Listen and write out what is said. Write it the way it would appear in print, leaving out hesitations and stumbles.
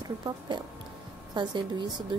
Do papel, fazendo isso do